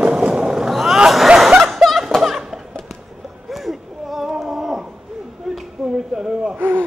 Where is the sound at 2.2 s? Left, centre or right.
Centre.